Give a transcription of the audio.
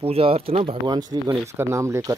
पूजा अर्चना भगवान श्री गणेश का नाम लेकर।